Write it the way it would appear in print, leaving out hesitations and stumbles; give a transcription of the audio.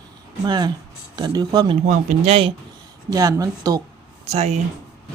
มาก็ด้วยความเป็นห่วงเป็นใย ย้านมันตกใส่